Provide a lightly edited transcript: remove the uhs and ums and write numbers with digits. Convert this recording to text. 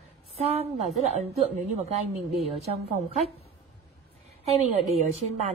sang và rất là ấn tượng nếu như mà các anh mình để ở trong phòng khách hay mình để ở trên bàn.